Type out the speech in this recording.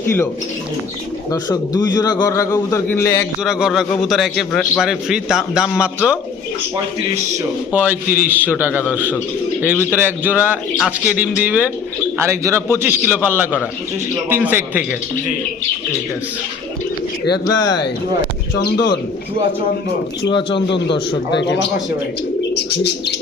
Kilo. দর্শক, দুই জোড়া গররা কবুতর কিনলে এক জোড়া গররা কবুতর একেবারে ফ্রি, দাম মাত্র 3500। 3500 টাকা। দর্শক, এর ভিতরে এক জোড়া আজকে ডিম দিবে, আর এক জোড়া 25 কিলো পাল্লা করা। 25 কিলো। তিন সাইড থেকে। জি। ঠিক আছে রিয়াদ ভাই, চন্দন। চুয়া চন্দন। চুয়া চন্দন দর্শক দেখেন। গলা কষে ভাই।